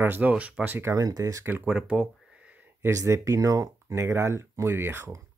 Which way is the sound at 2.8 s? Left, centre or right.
Right.